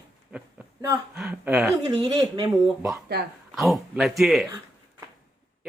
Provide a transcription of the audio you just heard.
เนาะ เออ ลืมอีหลีดิแม่หมู บอก จ้ะ เอาละเจ้